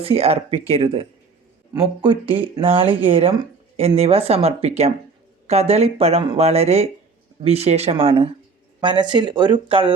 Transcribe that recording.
അർപ്പിക്കരുത്. മുക്കുറ്റി, നാളികേരം എന്നിവ സമർപ്പിക്കാം. കദളിപ്പഴം വളരെ വിശേഷമാണ്. മനസ്സിൽ ഒരു കള്ള.